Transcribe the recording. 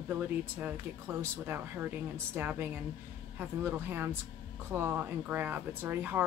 Ability to get close without hurting and stabbing and having little hands claw and grab. It's already hard.